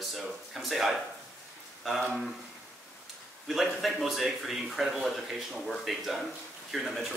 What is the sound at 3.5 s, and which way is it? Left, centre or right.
Speech, centre.